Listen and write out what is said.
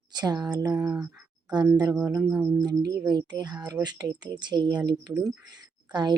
చాలా గందరగోళంగా ఉందండి. ఇవైతే హార్వెస్ట్ అయితే చేయాలి ఇప్పుడు. కాయలు.